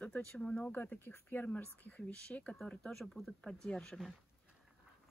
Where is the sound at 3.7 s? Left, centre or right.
Centre.